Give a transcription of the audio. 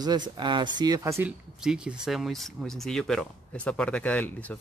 Entonces, así de fácil, sí, quizás sea muy, muy sencillo, pero esta parte acá del